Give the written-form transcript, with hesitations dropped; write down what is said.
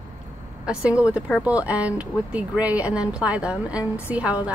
A single with the purple and with the gray, and then ply them and see how